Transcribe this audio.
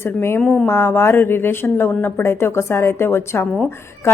మేము మా వారు రిలేషన్లో ఉన్నప్పుడు అయితే ఒకసారి అయితే వచ్చాము.